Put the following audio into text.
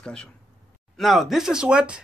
Discussion. Now, this is what